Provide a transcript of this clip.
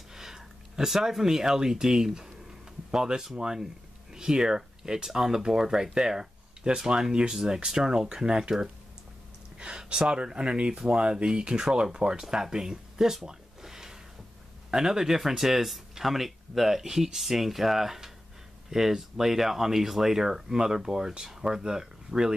Aside from the LED, while this one here, it's on the board right there, this one uses an external connector soldered underneath one of the controller ports, that being this one. Another difference is how many the heatsink is laid out on these later motherboards, or the really